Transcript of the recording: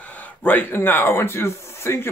Right now, I want you to think